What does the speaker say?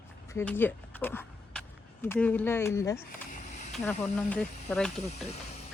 பெரிய இது இல்லை, கொண்டு வந்து இறக்கி விட்டுருக்கு.